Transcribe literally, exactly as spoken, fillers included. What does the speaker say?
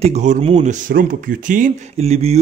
هرمون ال thrombopoietin اللي.